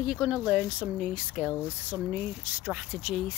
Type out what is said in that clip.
You're going to learn some new skills, some new strategies.